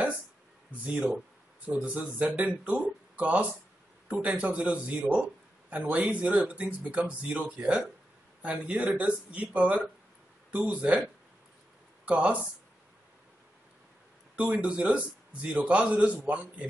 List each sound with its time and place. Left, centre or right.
0.8 s a man's voice: centre
12.1 s speech: centre
14.3 s a man's voice: centre